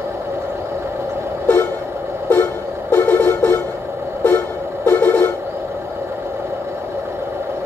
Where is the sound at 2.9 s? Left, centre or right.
Left.